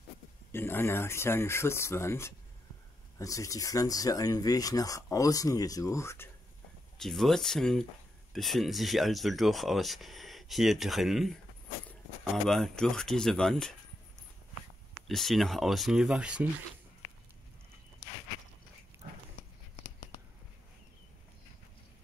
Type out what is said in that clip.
In einer kleinen Schutzwand hat sich die Pflanze einen Weg nach außen gesucht. Die Wurzeln befinden sich also durchaus hier drin, aber durch diese Wand ist sie nach außen gewachsen.